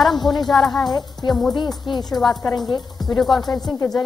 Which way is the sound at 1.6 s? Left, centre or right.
Left.